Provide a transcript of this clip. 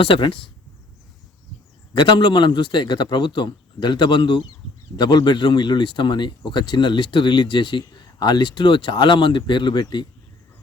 నమస్తే ఫ్రెండ్స్, గతంలో మనం చూస్తే గత ప్రభుత్వం దళిత బంధు డబుల్ బెడ్రూమ్ ఇల్లులు ఇస్తామని ఒక చిన్న లిస్టు రిలీజ్ చేసి ఆ లిస్టులో చాలామంది పేర్లు పెట్టి